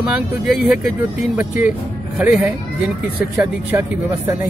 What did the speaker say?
मांग तो यही है कि जो 3 बच्चे खड़े हैं जिनकी शिक्षा दीक्षा की व्यवस्था नहीं।